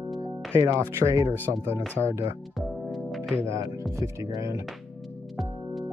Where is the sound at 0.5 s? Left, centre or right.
Right.